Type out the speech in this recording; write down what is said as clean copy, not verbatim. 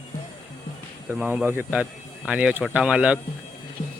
तर मामा बघू शकतात आणि हा छोटा मालक.